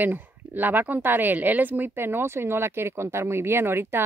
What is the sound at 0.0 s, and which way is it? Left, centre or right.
A woman's voice, right.